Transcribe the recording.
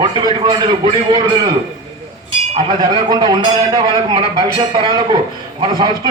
బొట్టు పెట్టుకున్నట్టు గుడి కూడా తెలియదు. అట్లా జరగకుండా ఉండాలంటే వాళ్ళకు మన భవిష్యత్ తరాలకు మన సంస్కృతి.